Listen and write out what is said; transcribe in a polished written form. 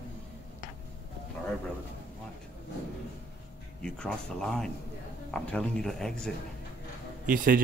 All right, brother. What? You crossed the line. I'm telling you to exit. You said.